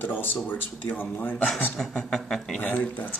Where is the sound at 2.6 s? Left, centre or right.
Left.